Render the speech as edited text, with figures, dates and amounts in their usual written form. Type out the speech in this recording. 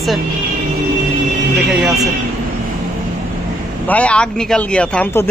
से देखिए यहाँ से भाई आग निकल गया था, हम तो।